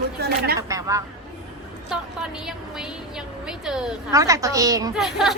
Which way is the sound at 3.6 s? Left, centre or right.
Centre.